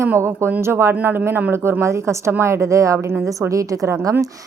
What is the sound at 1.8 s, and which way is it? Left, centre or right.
A woman's voice, right.